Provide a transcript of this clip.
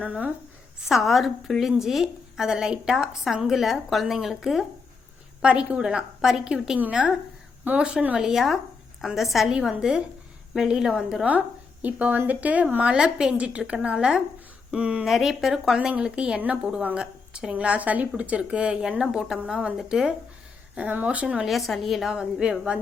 பண்ணணும், சாறு பிழிஞ்சு அதை லைட்டாக சங்கில் குழந்தைங்களுக்கு பருக்கி விடலாம். பருக்கி விட்டிங்கன்னா மோஷன் வழியாக அந்த சளி வந்து வெளியில் வந்துடும். இப்போ வந்துட்டு மழை பெஞ்சிட்ருக்கனால நிறைய பேர் குழந்தைங்களுக்கு எண்ணெய் போடுவாங்க, சரிங்களா? சளி பிடிச்சிருக்கு, எண்ணெய் போட்டோம்னா வந்துட்டு மோஷன் வழியாக சளியெல்லாம் வந்து.